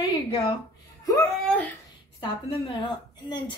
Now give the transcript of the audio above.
There you go. Stop in the middle and then.